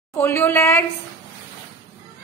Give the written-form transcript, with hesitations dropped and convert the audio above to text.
Fold your legs.